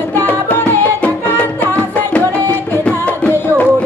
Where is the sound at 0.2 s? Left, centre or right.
Left.